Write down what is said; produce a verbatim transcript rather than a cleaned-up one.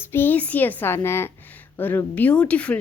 ஸ்பேசியஸான ஒரு பியூட்டிஃபுல்.